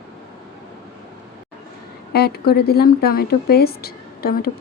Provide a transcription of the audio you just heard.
Add করে দিলাম tomato paste. Tomato.